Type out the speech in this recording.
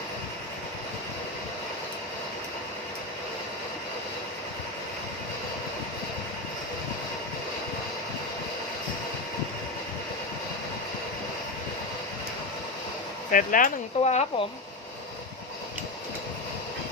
เสร็จแล้วหนึ่งตัวครับผม